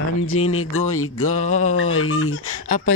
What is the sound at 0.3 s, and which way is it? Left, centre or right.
Speech, left.